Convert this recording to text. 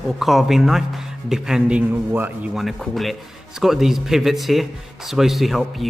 or carving knife, depending what you want to call it. It's got these pivots here. It's supposed to help you.